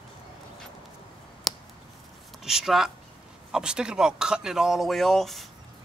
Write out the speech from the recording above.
The strap, I was thinking about cutting it all the way off.